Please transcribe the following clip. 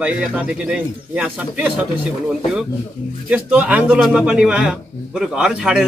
भाइ यतादेखि नै यहाँ सक्रिय सदस्य हुनुहुन्थ्यो। त्यस्तो आन्दोलनमा पनि उहाँ बरु घर छाडेर।